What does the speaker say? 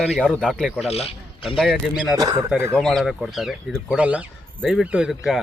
ಯಾರೂ ದಾಖಲೆ ಕೊಡಲ್ಲ. ಕಂದಾಯ ಜಮೀನಾದ್ರೆ ಕೊಡ್ತಾರೆ, ಗೋಮಾಳಾದ್ರೆ ಕೊಡ್ತಾರೆ, ಇದಕ್ಕೆ ಕೊಡಲ್ಲ. ದಯವಿಟ್ಟು ಇದಕ್ಕೆ.